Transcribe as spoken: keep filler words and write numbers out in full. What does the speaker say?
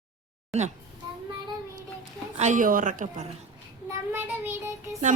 പറഞ്ഞോ. നമ്മുടെ വീടൊക്കെ അയ്യോ, ഉറക്കെ പറ. നമ്മുടെ വീടൊക്കെ.